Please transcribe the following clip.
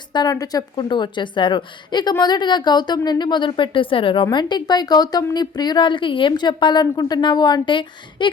ఇస్తానంటూ చెప్పుకుంటూ వచ్చేసారు. ఇక మొదటగా గౌతమ్ నుండి మొదలు పెట్టేశారు. రొమాంటిక్ బై గౌతమ్, నీ ప్రియురాలికి ఏం చెప్పాలనుకుంటున్నావు అంటే,